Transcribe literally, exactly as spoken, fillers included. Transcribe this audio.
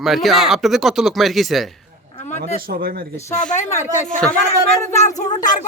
মার খেয়ে আপনাদের কত লোক মার খেয়েছে? আমাদের সবাই মার গেছে। সবাই মার খাইছে। আমার আমার জাল ছোট।